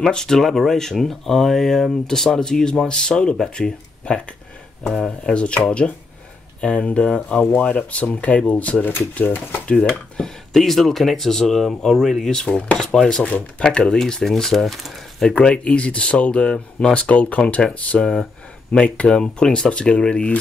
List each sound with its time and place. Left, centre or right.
0.0 s speech: centre
6.6 s speech: left
10.1 s speech: centre
12.4 s speech: left
12.7 s speech: centre
18.0 s speech: centre
18.7 s speech: centre